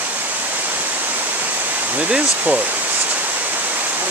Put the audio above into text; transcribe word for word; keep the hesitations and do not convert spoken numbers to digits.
And it is closed.